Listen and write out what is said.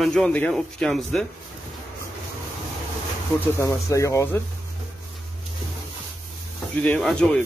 Jon degan optikamizda ko'rsataman sizlarga hozir. Juda ham ajoyib.